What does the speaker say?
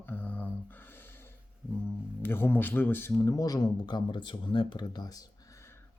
Його можливості ми не можемо, бо камера цього не передасть.